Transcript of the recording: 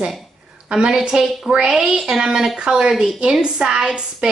I'm going to take gray and I'm going to color the inside space.